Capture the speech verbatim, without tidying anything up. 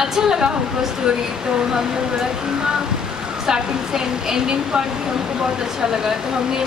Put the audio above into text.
अच्छा लगा हमको स्टोरी, तो हमने बोला कि हाँ, स्टार्टिंग से एंडिंग पार्ट भी हमको बहुत अच्छा लगा, तो हमने।